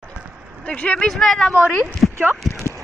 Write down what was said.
Takže my sme na mori. Čo?